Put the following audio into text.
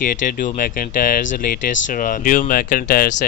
Created Drew McIntyre's latest run. Drew McIntyre.